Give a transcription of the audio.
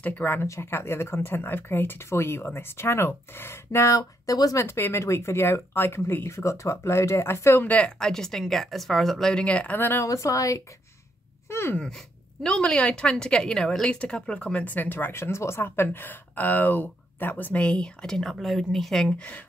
Stick around and check out the other content that I've created for you on this channel. Now, there was meant to be a midweek video. I completely forgot to upload it. I filmed it, I just didn't get as far as uploading it. And then I was like, normally I tend to get, you know, at least a couple of comments and interactions. What's happened? Oh, that was me. I didn't upload anything.